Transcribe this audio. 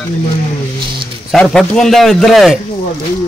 Sir పట్టుకుందాం ఇద్దరే.